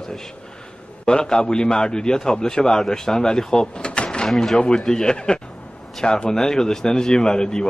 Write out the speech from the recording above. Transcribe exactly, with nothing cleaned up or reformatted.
بار قبولی مردودی ها تابلوشو برداشتن، ولی خب همینجا بود دیگه، چرخوندنش گذاشتنش این ور دیوار.